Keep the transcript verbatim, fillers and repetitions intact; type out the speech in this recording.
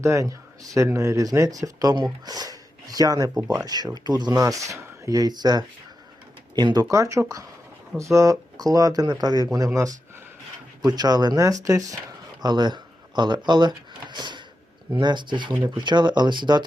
День сильної різниці в тому я не побачив. Тут в нас яйце індокачок закладене, так як вони в нас почали нестись, але, але, але, нестись вони почали, але сідати.